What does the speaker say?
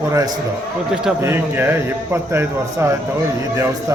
ಪೂರೈಸಿದ್ರು. ಪ್ರತಿಷ್ಠಾಪನೆ. ಹೀಗೆ 25 ವರ್ಷ ಆಯಿತು ಈ ದೇವಸ್ಥಾನ.